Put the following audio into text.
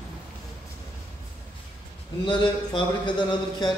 Bunları fabrikadan alırken